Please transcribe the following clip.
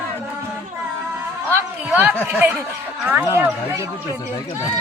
ওকে ওকে। না, ঢাইকা দিতেছে, ঢাইকা দেন।